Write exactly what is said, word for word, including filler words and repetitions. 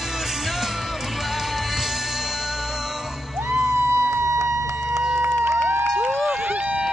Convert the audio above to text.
To know who I am.